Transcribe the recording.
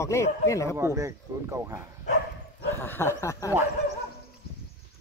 อกเลขนี่เหรอครับปู่ บอกเลข 095 ห่วย